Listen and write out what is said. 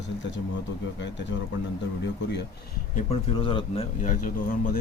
असेल त्याचे महत्त्व किंवा काय, त्याच्यावर आपण नंतर व्हिडिओ करूया. हे पण फिरोजा रत्न आहे. याच्या दोघांमध्ये.